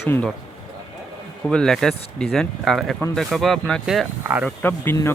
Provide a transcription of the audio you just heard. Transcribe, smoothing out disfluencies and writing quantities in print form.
সুন্দর, খুবই latest design. আর এখন দেখাবো আপনাকে আর একটা ভিন্ন।